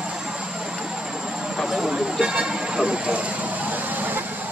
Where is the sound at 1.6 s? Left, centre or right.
Centre.